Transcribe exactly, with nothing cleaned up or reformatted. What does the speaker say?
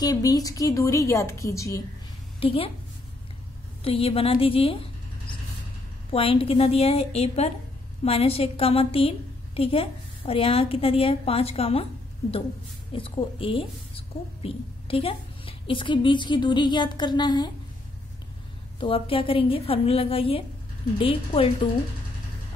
के बीच की दूरी ज्ञात कीजिए। ठीक है, तो ये बना दीजिए। पॉइंट कितना दिया है ए पर, माइनस एक कामा तीन, ठीक है, और यहाँ कितना दिया है पाँच कामा दो, इसको ए इसको बी। ठीक है, इसके बीच की दूरी ज्ञात करना है, तो आप क्या करेंगे, फार्मूला लगाइए, D equal to.